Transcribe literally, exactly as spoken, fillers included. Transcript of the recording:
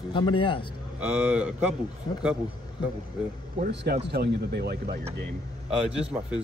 How many asked? Uh, a couple, a couple, a couple. Yeah. What are scouts telling you that they like about your game? Uh, just my physical.